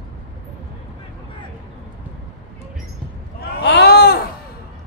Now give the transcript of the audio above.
아!